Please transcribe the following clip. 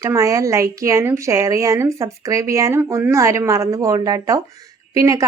ഇഷ്ടമായാൽ ലൈക്ക് ചെയ്യാനും ഷെയർ ചെയ്യാനും സബ്സ്ക്രൈബ് ചെയ്യാനും ഒന്നും ആരും മറന്നു പോകണ്ട കേട്ടോ. പിന്നെ.